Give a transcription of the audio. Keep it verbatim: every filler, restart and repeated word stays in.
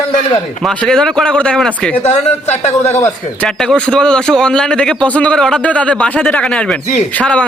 Delivery. মাশাআল্লাহ, এই ধরনের কটা করে দেখাবেন আজকে? এই ধরনের চারটা করে দেখাবো আজকে। চারটা করে শুধুমাত্র দর্শক অনলাইনে দেখে পছন্দ করে অর্ডার দেবে, তাদের বাসাতে টাকা নিয়ে আসবেন। জি। সারা।